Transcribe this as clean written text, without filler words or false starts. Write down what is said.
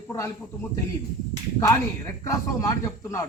ఎప్పుడు రాలిపోతామో తెలియదు. కానీ రెడ్ క్రాస్ ఒక మాట చెప్తున్నాడు.